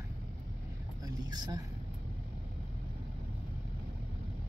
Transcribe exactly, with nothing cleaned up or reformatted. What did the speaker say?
Алиса.